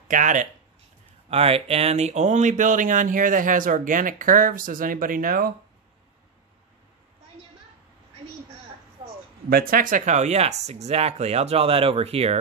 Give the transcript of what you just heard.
Got it. All right, and the only building on here that has organic curves, does anybody know? Bitexco, yes, exactly. I'll draw that over here.